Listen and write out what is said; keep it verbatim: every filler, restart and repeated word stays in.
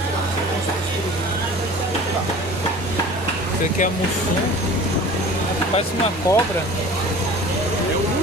Isso aqui é mussum. Parece uma cobra.